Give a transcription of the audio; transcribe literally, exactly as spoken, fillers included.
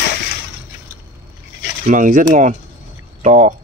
Măng rất ngon, to.